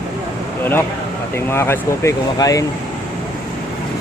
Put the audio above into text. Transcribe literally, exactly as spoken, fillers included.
Yun, no? Ating mga ka-Scoopy kumakain.